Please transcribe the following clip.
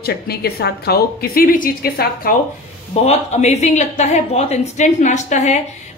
चटनी के साथ खाओ, किसी भी चीज के साथ खाओ, बहुत अमेजिंग लगता है, बहुत इंस्टेंट नाश्ता है।